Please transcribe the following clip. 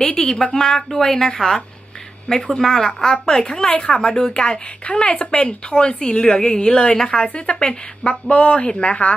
ได้ดีมากๆด้วยนะคะ ไม่พูดมากแล้วเปิดข้างในค่ะมาดูกัน ข้างในจะเป็นโทนสีเหลืองอย่างนี้เลยนะคะ ซึ่งจะเป็น bubble เห็นไหมคะ